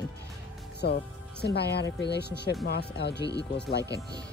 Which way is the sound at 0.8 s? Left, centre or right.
Left.